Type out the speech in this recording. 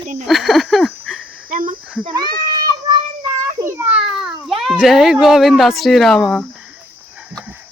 Jai Govinda Srirama.